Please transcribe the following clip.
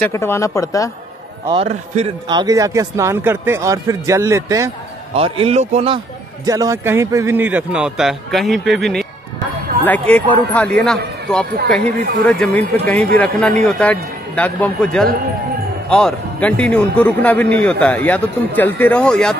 कटवाना पड़ता है और फिर आगे जाके स्नान करते हैं और फिर जल लेते हैं। और इन लोग को ना जल वहाँ कहीं पे भी नहीं रखना होता है, कहीं पे भी नहीं। एक बार उठा लिए ना तो आपको कहीं भी पूरा जमीन पे कहीं भी रखना नहीं होता है डाक बम को जल, और कंटिन्यू उनको रुकना भी नहीं होता है। या तो तुम चलते रहो या।